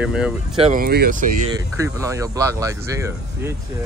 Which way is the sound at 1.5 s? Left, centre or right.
Centre.